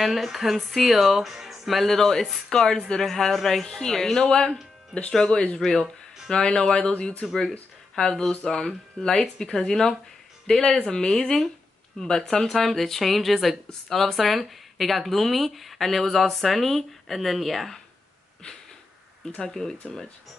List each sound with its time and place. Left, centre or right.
0.0 s speech: centre; by 7.2 s left
7.9 s speech: centre
19.3 s speech: centre